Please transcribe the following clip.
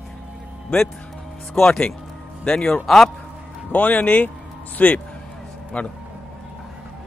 With squatting. Then you're up, go on your knee, sweep. ಮಾಡು.